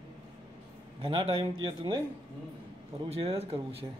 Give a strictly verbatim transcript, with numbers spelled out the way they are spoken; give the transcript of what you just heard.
ઘણા ટાઈમથી હતું નહીં, કરવું છે જ કરવું છે.